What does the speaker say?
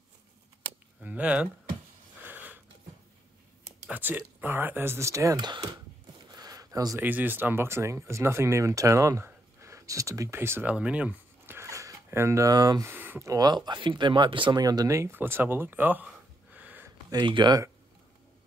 And then that's it. All right, there's the stand. That was the easiest unboxing. There's nothing to even turn on. It's just a big piece of aluminium. And, well, I think there might be something underneath. Let's have a look. Oh, there you go.